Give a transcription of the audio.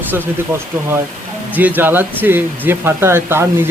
নিঃশ্বাস নিতে কষ্ট হয়। যে জ্বালাচ্ছে, যে ফাটায়, তার নিজের।